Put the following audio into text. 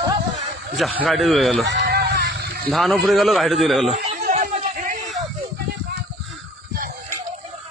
যা, গাড়িটা চলে গেল, ধানও পড়ে গেল, গাড়িটা চলে গেল।